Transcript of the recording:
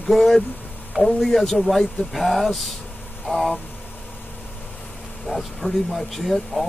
Good, only as a right to pass. That's pretty much it. All